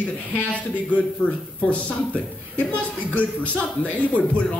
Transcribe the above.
It has to be good for something. It must be good for something. You wouldn't put it